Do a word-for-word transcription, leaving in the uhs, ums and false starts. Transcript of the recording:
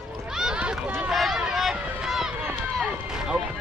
Out.